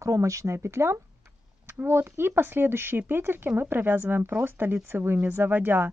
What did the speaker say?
Кромочная петля. Вот, и последующие петельки мы провязываем просто лицевыми, заводя.